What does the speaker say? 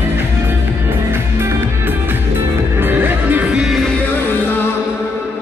Let me feel your love.